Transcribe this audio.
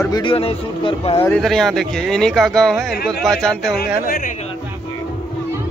और वीडियो नहीं शूट कर पाया। और इधर यहाँ देखिए इन्हीं का गांव है, इनको तो पहचानते होंगे, है ना।